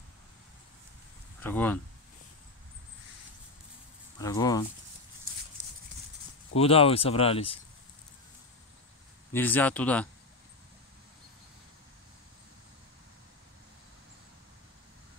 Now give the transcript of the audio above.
Рагон. Рагон. Куда вы собрались? Нельзя туда.